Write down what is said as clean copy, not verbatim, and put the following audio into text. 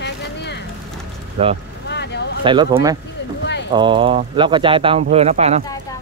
เหรอ ใส่รถผมไหม อ๋อเรากระจายตามอำเภอนะป้าเนาะ